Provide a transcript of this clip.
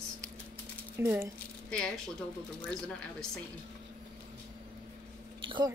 Yeah. Hey, I actually told the resident I was Satan. Of course.